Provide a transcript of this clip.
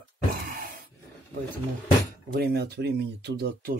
Поэтому время от времени туда тоже.